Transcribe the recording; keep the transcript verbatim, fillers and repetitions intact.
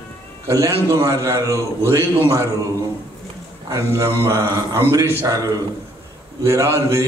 Kalyan Kumar sir, Uday Kumar and ನಮ್ಮ Ambareesh sir, we're all very.